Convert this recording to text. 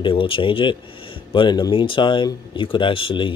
They will change it. But in the meantime, you could actually